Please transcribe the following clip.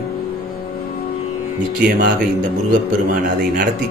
நிச்சயமாக இந்த முருகப்பெருமான் அதை நடத்தி